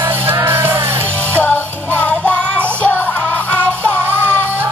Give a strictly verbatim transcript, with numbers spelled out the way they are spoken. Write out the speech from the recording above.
こんな場所あった。